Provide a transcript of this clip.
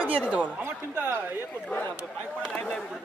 দিয়ে দিতে বলো। আমার টিমটা।